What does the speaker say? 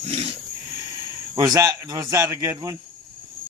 Was that a good one?